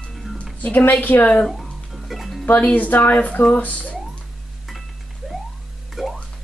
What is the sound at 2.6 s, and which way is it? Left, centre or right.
Speech, left.